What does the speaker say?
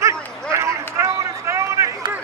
Stay on it, stay on it, stay on it.